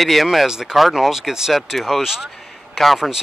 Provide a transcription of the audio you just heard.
Stadium as the Cardinals get set to host Conference.